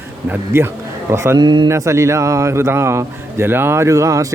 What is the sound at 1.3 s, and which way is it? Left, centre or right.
Speech, right.